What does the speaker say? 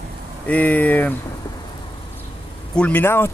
Culminado.